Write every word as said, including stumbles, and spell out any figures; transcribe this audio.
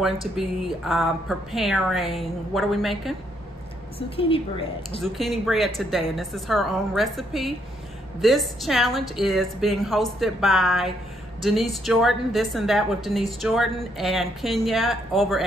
Going to be um, preparing, what are we making? Zucchini bread. Zucchini bread today, and this is her own recipe. This challenge is being hosted by Denise Jordan, This and That with Denise Jordan, and Kenya over at